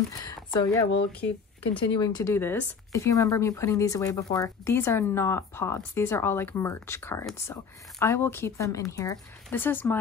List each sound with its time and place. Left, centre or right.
0.2 s speech: centre
1.2 s speech: left
2.0 s speech: centre